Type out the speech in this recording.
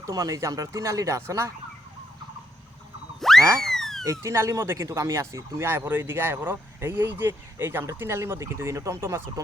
বর্তমানে এই যে আমরা তিনালিটা আছে না, হ্যাঁ, এই তিনালির মধ্যে কিন্তু আমি আছি। তুমি আয় পড়ো, এইদিকে আয় পড়ো। এই যে আমরা তিনালির মধ্যে কিন্তু এই টমটম আছে।